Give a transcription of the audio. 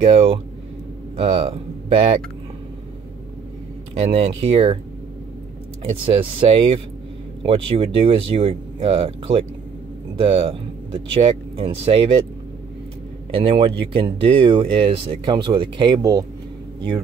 Go back, and then here it says save. What you would do is you would click the check and save it. And then what you can do is, it comes with a cable. You